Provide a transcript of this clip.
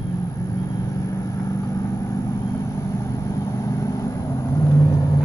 (no speech)